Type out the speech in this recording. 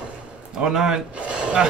Oh nein. Ah.